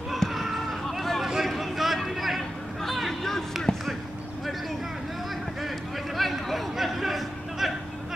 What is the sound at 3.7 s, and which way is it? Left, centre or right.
Basketball bounce, centre.